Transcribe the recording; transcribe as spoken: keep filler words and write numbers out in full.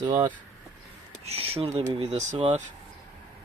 Var. Şurada bir vidası var.